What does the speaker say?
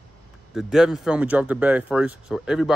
The Devin family dropped the bag first, so everybody.